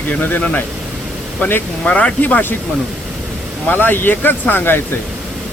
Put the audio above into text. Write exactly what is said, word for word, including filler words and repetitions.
घेणं देणं नाही, पण एक मराठी भाषिक म्हणून मला एकच सांगायचंय.